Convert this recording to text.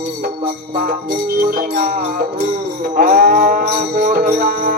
बाप्पा मोरया हो. हा मोरया.